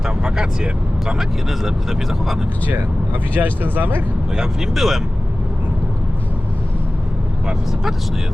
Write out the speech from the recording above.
Tam wakacje. Zamek jeden z lepiej zachowanych. Gdzie? A widziałeś ten zamek? No ja w nim byłem. Bardzo sympatyczny jest.